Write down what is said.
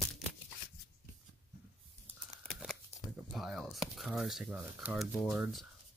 Make a pile of some cards, take them out of their cardboards.